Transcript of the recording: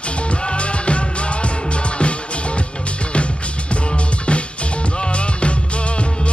(no speech)